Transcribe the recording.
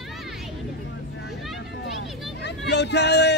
Go, Tyler!